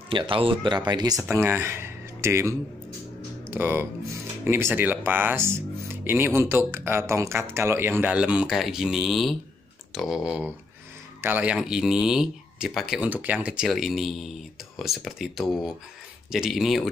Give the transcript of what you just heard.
Nggak tahu berapa ini, setengah dim. Tuh, ini bisa dilepas. Ini untuk tongkat kalau yang dalam kayak gini. Tuh. Kalau yang ini dipakai untuk yang kecil ini. Tuh, seperti itu. Jadi ini.